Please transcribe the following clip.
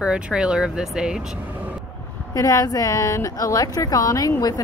For a trailer of this age. It has an electric awning with